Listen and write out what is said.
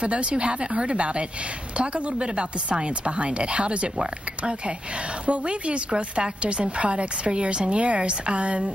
For those who haven't heard about it, talk a little bit about the science behind it. How does it work? Okay. Well, we've used growth factors in products for years and years.